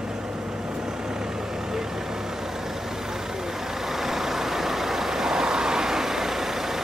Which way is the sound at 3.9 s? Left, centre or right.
Centre.